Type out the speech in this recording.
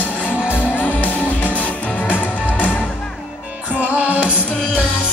Cross the